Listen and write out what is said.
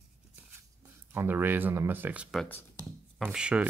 On the rares and the mythics, but I'm sure